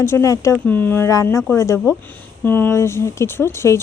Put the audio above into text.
জন্য একটা রান্না করে দেবো কিছু, সেই।